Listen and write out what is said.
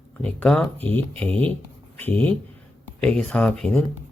그러니까 2ab 빼기 4b는